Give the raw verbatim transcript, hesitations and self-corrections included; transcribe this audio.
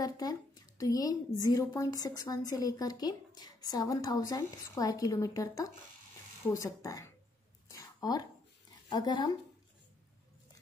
करते हैं तो ये zero point six one से लेकर के seven thousand square kilometre तक हो सकता है। और अगर हम।